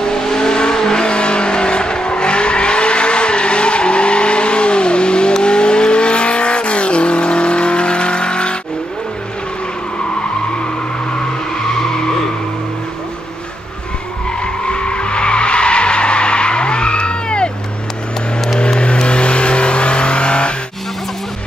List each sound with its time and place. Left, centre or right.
0.0 s vehicle: left
1.0 s vehicle: left
14.4 s skidding: left
18.6 s vehicle: left